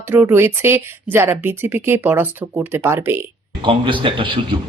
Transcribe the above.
রয়েছে যারা বিজেপিকে পরাস্ত করতে পারবে। কংগ্রেসকে একটা সুযোগ।